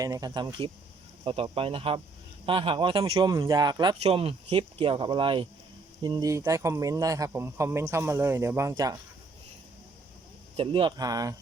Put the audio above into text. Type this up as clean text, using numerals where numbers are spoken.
ในการทำคลิปต่อๆไปนะครับ ถ้าหากว่าท่านผู้ชมอยากรับชมคลิปเกี่ยวกับอะไร ยินดีใต้คอมเมนต์ได้ครับผมคอมเมนต์เข้ามาเลย เดี๋ยวบางจะเลือกหา